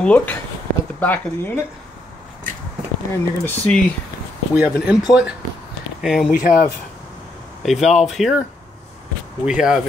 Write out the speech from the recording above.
Look at the back of the unit, and you're going to see we have an input and we have a valve here. We have